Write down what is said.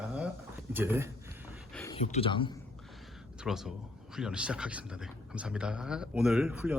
이제 육두장 들어와서 훈련을 시작하겠습니다. 네, 감사합니다. 오늘 훈련.